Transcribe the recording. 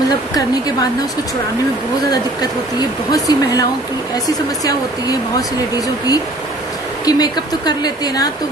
मतलब करने के बाद ना उसको छुड़ाने में बहुत ज़्यादा दिक्कत होती है। बहुत सी महिलाओं की ऐसी समस्या होती है, बहुत सी लेडीज़ों की, कि मेकअप तो कर लेते हैं ना तो।